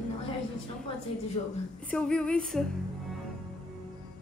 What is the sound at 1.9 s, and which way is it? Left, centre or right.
Speech, centre.